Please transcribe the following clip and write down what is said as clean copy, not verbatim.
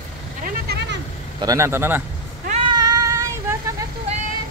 Tara na, tara na. Tara na, tara na. Hi! Welcome F2S!